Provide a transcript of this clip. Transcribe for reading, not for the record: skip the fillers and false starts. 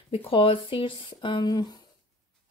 because seeds.